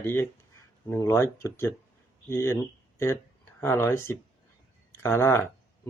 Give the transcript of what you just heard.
DX 100.7 ENS 510 กาล่า